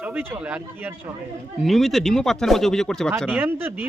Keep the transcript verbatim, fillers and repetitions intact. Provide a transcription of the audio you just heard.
সবই চলে, আর কি আর চলে। নিয়মিত ডিমও পাচ্ছে না বলছে, অভিযোগ করছে বাচ্চারা। হ্যাঁ, ডিম তো ডিম।